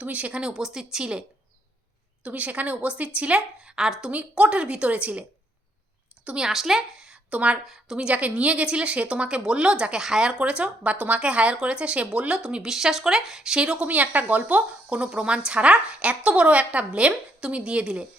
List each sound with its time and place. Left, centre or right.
0.0 s speech: right
2.2 s speech: right; by 4.1 s centre
4.1 s speech: right
6.2 s a woman's voice: centre
12.6 s speech: centre